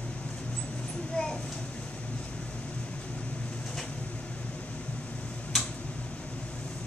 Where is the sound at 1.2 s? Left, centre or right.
Centre.